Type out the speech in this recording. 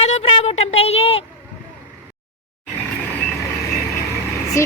Prabu Tempe.